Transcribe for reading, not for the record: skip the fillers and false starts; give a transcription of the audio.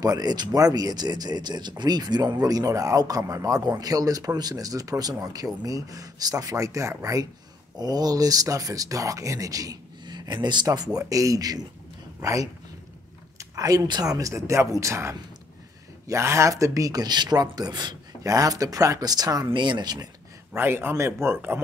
But it's worry, it's grief. You don't really know the outcome. Am I going to kill this person? Is this person going to kill me? Stuff like that, right? All this stuff is dark energy. And this stuff will aid you, right? Idle time is the devil time. You have to be constructive. You have to practice time management, right? I'm at work. I'm